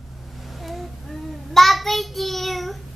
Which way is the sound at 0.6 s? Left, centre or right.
Centre.